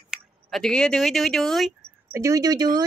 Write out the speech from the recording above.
อะดื้อดื้อดื้อดื้อดื้อดื้อดื้อ